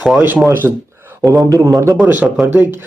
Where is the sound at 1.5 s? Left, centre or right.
Right.